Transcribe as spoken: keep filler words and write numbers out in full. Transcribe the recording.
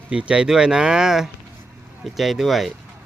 ดีใจด้วยนะ ดีใจด้วย